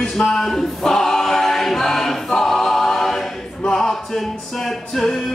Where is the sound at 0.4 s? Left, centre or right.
Centre.